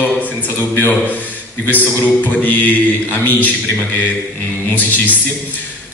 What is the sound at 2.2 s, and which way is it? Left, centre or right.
Mantra, left.